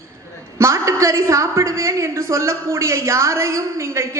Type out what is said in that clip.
மாட்டுக்கறி சாப்பிடுவேன் என்று சொல்லக்கூடிய யாரையும் நீங்கள்